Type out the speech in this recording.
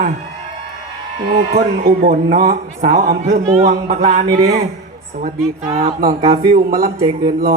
โอ้คนอุบลเนาะสาวอำเภอเมืองบักลานี่เด้ สวัสดีครับน้องกาฟิวมาล่ำใจเกินร้อย